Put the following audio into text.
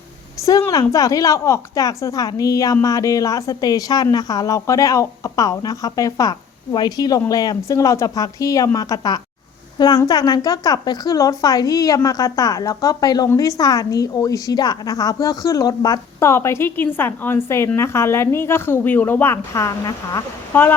ซึ่งหลังจากที่เราออกจากสถานียามาเดระ Station นะคะ เราก็ได้เอากระเป๋านะคะ ไปฝากไว้ที่โรงแรม ซึ่งเราจะพักที่ยามากาตะ หลังจากนั้นก็กลับไปขึ้นรถไฟที่ยามากาตะ แล้วก็ไปลงที่สถานีโออิชิดะนะคะ เพื่อขึ้นรถบัสต่อไปที่กินสันออนเซ็นนะคะ และนี่ก็คือวิวระหว่างทางนะคะพอเรา